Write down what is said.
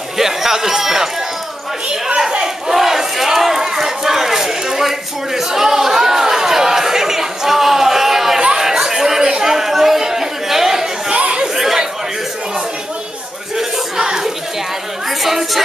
Yeah, how's it spell? They're waiting for this. Oh, Daddy.